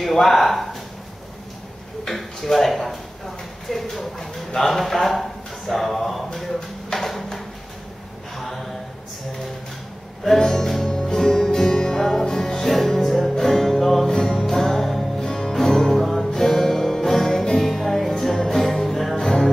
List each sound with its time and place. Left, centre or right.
0.0 s speech: centre
2.0 s speech: centre
6.4 s a sound: centre
10.4 s music: centre
15.9 s music: centre
19.1 s music: centre